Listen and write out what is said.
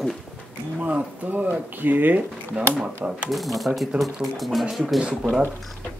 Cu maitake, da, maitake, maitake, te rog, fă cu mâna, știu că e supărat.